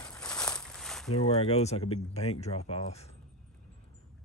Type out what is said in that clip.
Everywhere I go, it's like a big bank drop off.